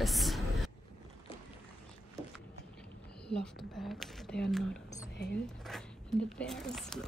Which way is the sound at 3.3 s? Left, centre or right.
Centre.